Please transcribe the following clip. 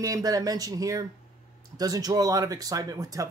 Name that I mentioned here doesn't draw a lot of excitement with Devil.